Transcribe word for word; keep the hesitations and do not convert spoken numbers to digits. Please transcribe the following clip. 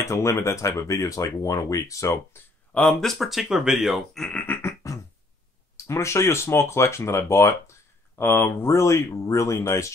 To limit that type of video to like one a week. So um, this particular video, I'm gonna show you a small collection that I bought. Uh, really, really nice.